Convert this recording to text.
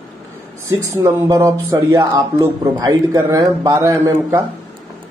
6 number of सरिया आप लोग प्रोवाइड कर रहे हैं 12 mm का।